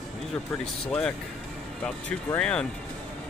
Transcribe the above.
These are pretty slick. About 2 grand.